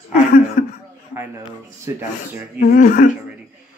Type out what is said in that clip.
I know. I know. Sit down, sir. You do too much already.